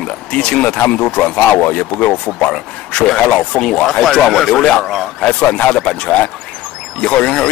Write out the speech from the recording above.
的，低清的他们都转发我，也不给我付版税，还老封我，还赚我流量，还算他的版权。以后人说。